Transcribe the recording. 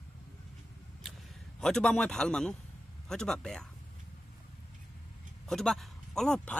হয়তোবা মই ভাল মানুহ, হয়তোবা বেয়া, হয়তোবা অলপ ভাল।